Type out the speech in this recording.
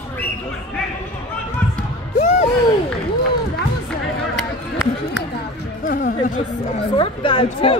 Ooh, that was a good kick. Just absorbed that too.